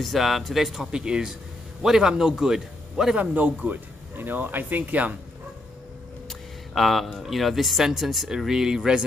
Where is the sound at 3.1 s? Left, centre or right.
Right.